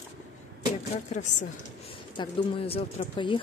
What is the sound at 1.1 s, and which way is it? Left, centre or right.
Speech, left.